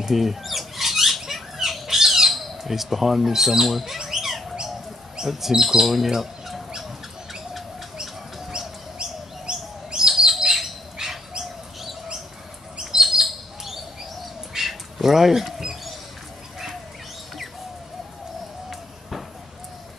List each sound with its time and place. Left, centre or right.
0.1 s rodents: centre
5.2 s speech: centre
6.0 s a sound: centre
8.5 s bird: right
9.5 s chirp: centre
10.4 s bird: centre
12.9 s bird: centre
14.5 s a sound: centre
18.7 s a sound: centre